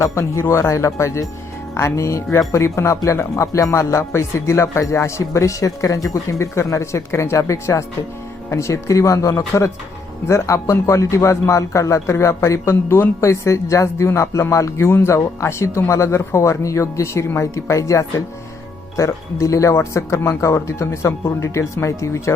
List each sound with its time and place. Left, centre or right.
0.0 s a man's voice: left